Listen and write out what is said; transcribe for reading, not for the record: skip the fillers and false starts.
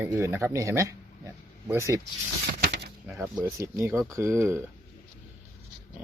อย่างอื่นนะครับ นี่เห็นไหมเนี่ยเบอร์10นะครับ เบอร์10นี่ก็คือ